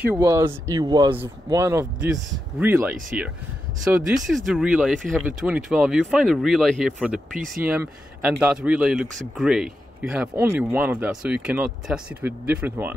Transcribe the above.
It was one of these relays here. So this is the relay. If you have a 2012, you find a relay here for the PCM, and that relay looks gray. You have only one of that, so you cannot test it with different one.